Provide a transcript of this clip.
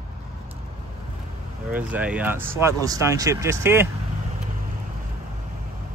There is a slight little stone chip just here.